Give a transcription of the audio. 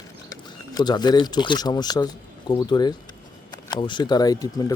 তো যাদের এই চোখের সমস্যা কবুতরের, অবশ্যই তারা এই ট্রিটমেন্টটা।